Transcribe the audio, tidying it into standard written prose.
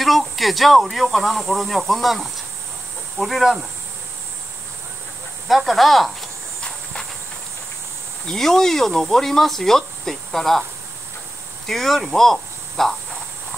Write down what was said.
ロッケじゃあ降りようかなの頃にはこんなんなっちゃう。降りらんない。だからいよいよ登りますよって言ったらっていうよりもだ。